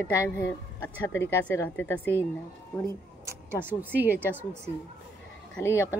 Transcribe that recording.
Time है, अच्छा तरीका से रहते तो सही ना। बड़ी जासूसी है, जासूसी खाली अपना।